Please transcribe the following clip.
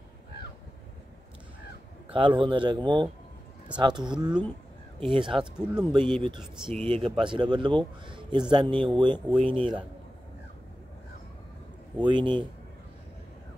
ካልሆነ ደግሞ እሳቱ ሁሉም ይሄ እሳት ሁሉም በየቤት ውስጥ እየገባ ሲለበልበው የዛኔ ወይኔ ይላል። ወይኔ።